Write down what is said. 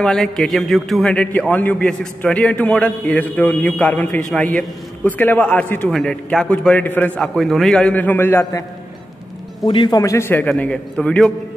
वाले हैं KTM Duke 200 की all new BS6 2022 model. ये देख सकते हो new carbon finish में आई है। उसके अलावा RC 200, क्या कुछ बड़े डिफरेंस आपको इन दोनों ही गाड़ियों में देखने को मिल जाते हैं, पूरी इन्फॉर्मेशन शेयर करेंगे। तो वीडियो।